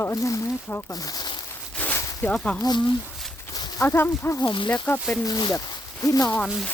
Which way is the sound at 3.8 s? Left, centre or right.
Left.